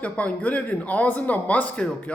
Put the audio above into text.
Yapan görevlinin ağzında maske yok ya.